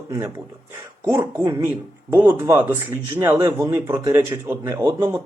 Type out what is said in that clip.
Не буду. Куркумін. Було два дослідження, але вони протиречать одне одному.